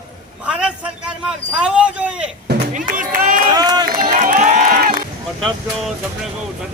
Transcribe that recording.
ભારત સરકારમાં જાવો જોઈએ. પ્રથમ તો તમને કહું.